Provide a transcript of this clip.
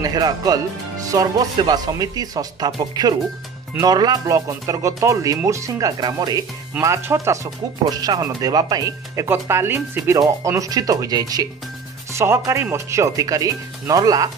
ନେହେରାକଲ ସର୍ବସେବା ସମିତି ସଂସ୍ଥା ପକ୍ଷରୁ ନର୍ଲା ବ୍ଲକ ଅନ୍ତର୍ଗତ ଲିମୁରସିଙ୍ଗା ଗ୍ରାମରେ ମାଛ ଚାଷକୁ ପ୍ରୋତ୍ସାହନ ଦେବା ପାଇଁ ଏକ ତାଲିମ ଶିବିର ଅନୁଷ୍ଠିତ ହୋଇଯାଇଛି। ସହକାରୀ ମତ୍ସ୍ୟ ଅଧିକାରୀ ନର୍ଲା।